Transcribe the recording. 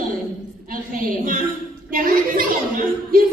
โอเค มา เดี๋ยวให้พี่ส่งนะ ยืน